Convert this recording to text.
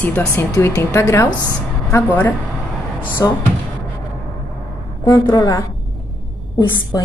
A 180 graus. Agora, só controlar o.